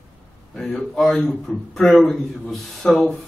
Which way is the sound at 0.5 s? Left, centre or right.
Centre.